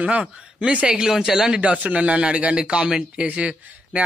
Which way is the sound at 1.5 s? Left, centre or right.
Right.